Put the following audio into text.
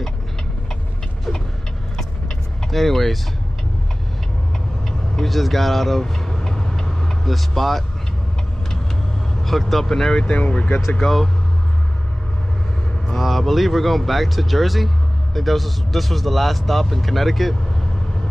Anyways, we just got out of the spot, hooked up and everything. We're good to go. I believe we're going back to Jersey. I think this was the last stop in Connecticut.